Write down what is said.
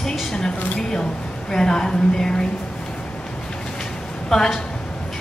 Of a real red island berry. But